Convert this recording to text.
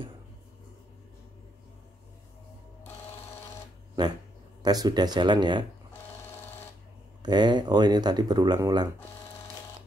Nah, tes sudah jalan ya. Oke, oh ini tadi berulang-ulang.